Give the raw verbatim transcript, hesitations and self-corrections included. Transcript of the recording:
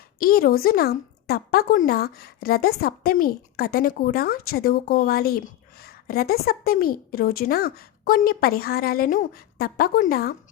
ఈ రోజున తప్పకుండా రథసప్తమి కథను కూడా చదువుకోవాలి. రథసప్తమి రోజున కొన్ని పరిహారాలను తప్పకుండా.